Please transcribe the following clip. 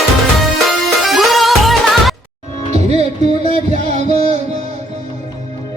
खेटून घ्यावं.